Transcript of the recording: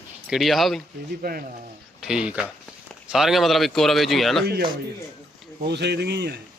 کیہڑی آہ بھئی؟ ایہدی بھین آ۔ ٹھیک آ۔ ساریاں مطلب اکو رہوے چ ہی آ نا؟ کوئی آ بھئی، اسے دیاں ہی آ ایہہ۔